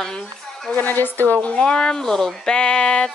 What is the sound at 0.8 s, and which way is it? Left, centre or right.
Speech, left.